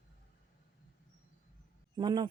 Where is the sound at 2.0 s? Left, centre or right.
Centre.